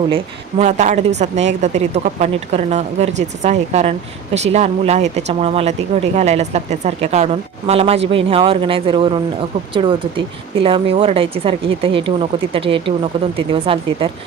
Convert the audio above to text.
ठेवले. मुळात 8 दिवसात नाही एकदा तरी तो कप्पा नीट करणं गरजेचंच आहे, कारण कशी लहान मुलं आहेत, त्याच्यामुळं मला ती घडी घालायलाच लागते सारख्या काढून. मला माझी बहीण ह्या ऑर्गनायझरवरून खूप चिडवत होती. तिला मी ओरडायची सारखी, इथं हे ठेवू नको, तिथं हे ठेवू नको. 2-3 दिवस आलती तर.